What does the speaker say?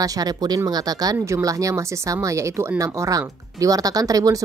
Syaripudin mengatakan jumlahnya masih sama, yaitu 6 orang. Diwartakan Tribun